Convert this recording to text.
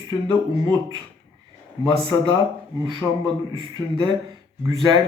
Üstünde umut. Masada muşambanın üstünde güzel.